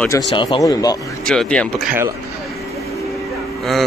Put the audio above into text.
正响防空警报，这个店不开了。